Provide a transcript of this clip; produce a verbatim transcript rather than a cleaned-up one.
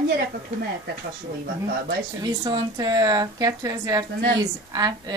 Gyerek, akkor mehetek a sóhivatalba. És Viszont kétezer-tíz.